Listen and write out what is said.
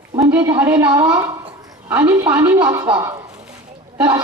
म्हणजे झाडे लावा आणि पाणी वाचवा. तर.